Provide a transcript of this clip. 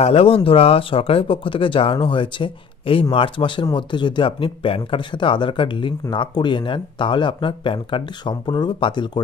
Hello বন্ধুরা, সরকারের পক্ষ থেকে জানানো হয়েছে এই মার্চ মাসের মধ্যে যদি আপনি প্যান কার্ডের সাথে আধার কার্ড লিঙ্ক না করিয়ে নেন তাহলে আপনার প্যান কার্ডটি সম্পূর্ণরূপে বাতিল করে।